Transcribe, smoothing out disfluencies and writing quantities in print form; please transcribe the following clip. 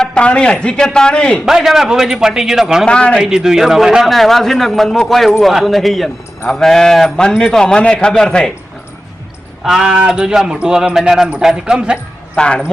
તાણી હજી કે તાણી. બસ હવે ભુવેજી, પટી ગયું તો ઘણું બધું કહી દીધું એને હવે. બોલવાના એવા છે ને, મનમાં કોઈ એવું હતું નહીં એમ. હવે મનની તો અમને ખબર છે. આ જોજો, આ મોટું હવે મન્યાના મોઢાથી કમ છે. તાણ.